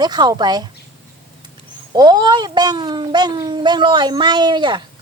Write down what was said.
ได้เข้าไป โอ้ยแบ่งร้อยไม่จ้ะ